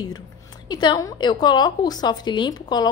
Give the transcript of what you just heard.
Então, eu coloco o soft limpo, coloco